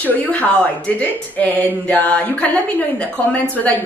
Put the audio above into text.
Show you how I did it, and you can let me know in the comments whether you